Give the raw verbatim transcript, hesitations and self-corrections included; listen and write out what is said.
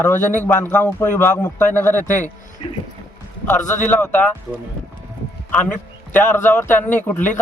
सार्वजनिक बांधकाम उपविभाग मुक्ताईनगर येथे अर्ज दिला होता. आम्ही त्या अर्जावर त्यांनी कुठली.